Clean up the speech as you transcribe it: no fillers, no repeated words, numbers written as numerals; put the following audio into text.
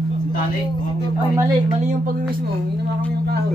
Tali. Ay, mali. Mali yung pag-wish mo. Ginawa kami yung kahoy.